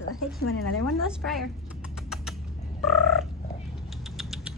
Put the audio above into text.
You want another one? Let's Briar.